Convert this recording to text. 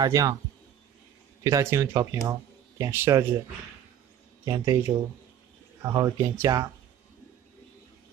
降，对它进行调平，点设置，点 Z 轴，然后点加。